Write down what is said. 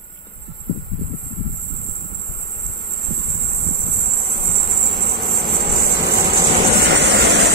(no speech)